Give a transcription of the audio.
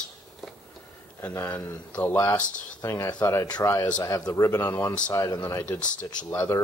And then the last thing I thought I'd try is I have the ribbon on one side, and then I did stitch leather